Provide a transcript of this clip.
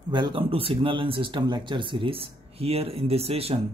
Welcome to Signal and System lecture series. Here in this session,